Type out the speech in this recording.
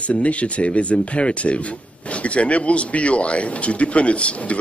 Initiative is imperative. It enables BOI to deepen its